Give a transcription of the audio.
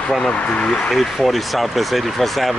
Front of the 840 Southwest 81st Avenue.